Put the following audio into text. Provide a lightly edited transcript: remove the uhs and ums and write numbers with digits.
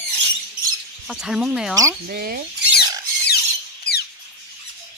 아, 잘 먹네요. 네.